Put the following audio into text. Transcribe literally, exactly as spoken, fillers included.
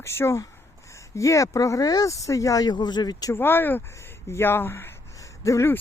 Що є прогрес, я його вже відчуваю. Я дивлюсь.